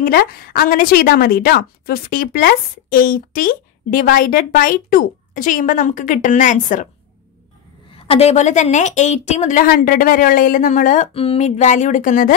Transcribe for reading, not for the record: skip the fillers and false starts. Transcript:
അങ്ങനെ ചെയ്താൽ മതി കേട്ടോ. 50 plus 80 divided by 2 ചെയ്യുമ്പോൾ നമുക്ക് കിട്ടുന്ന ആൻസർ. അതേപോലെ തന്നെ 80 മുതൽ 100 വരെയുള്ളതിൽ നമ്മൾ മിഡ് വാല്യൂ എടുക്കുന്നത്.